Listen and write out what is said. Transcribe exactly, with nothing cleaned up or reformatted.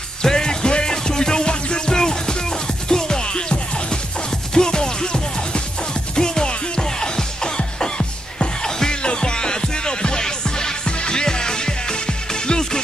They great, show you what to do. Come on, come on, come on. Feel the vibes in a place. Yeah. Lose control.